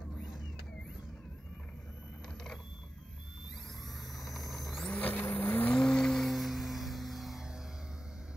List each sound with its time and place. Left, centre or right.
4.1 s engine: centre
4.8 s vehicle: left
5.7 s music: centre